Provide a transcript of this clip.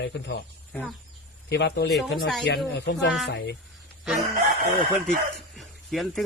คุณพ่อ ที่ว่าตัวเลขเพิ่นเอาเขียนผมสงสัย เออเพิ่นที่ เขียนถึง